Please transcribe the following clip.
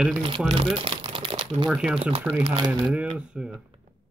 Editing quite a bit. Been working on some pretty high-end videos, so yeah.